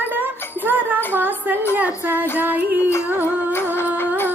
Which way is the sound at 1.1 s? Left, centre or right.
Right.